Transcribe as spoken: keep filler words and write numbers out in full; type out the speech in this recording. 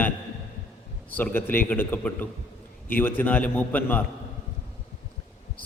സ്വർഗത്തിലേക്ക് എടുക്കപ്പെട്ടു. ഇരുപത്തിനാല് മൂപ്പന്മാർ.